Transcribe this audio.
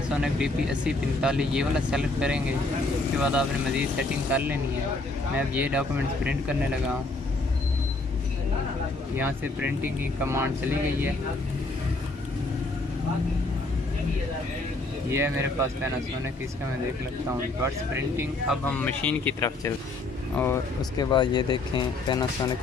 Panasonic DP 8045 ये वाला select करेंगे। इसके बाद आपने मज़ीद सेटिंग कर लेनी है। मैं अब ये डॉक्यूमेंट्स प्रिंट करने लगा हूँ। यहाँ से प्रिंटिंग की कमांड चली गई है। ये है मेरे पास पैनासोनिक, इसका मैं देख लेता हूँ व्हाट्स प्रिंटिंग। अब हम मशीन की तरफ चलते और उसके बाद ये देखें पैनासोनिक।